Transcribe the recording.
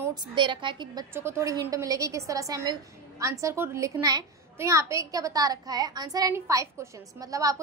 Notes दे रखा है कि बच्चों को थोड़ी हिंट मिलेगी किस तरह से हमें आंसर को लिखना है। तो यहाँ पे क्या बता रखा है, answer any 5 questions, मतलब आपको।